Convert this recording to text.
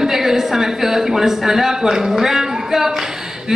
Bigger this time, I feel. If you want to stand up, you want to move around, here we go.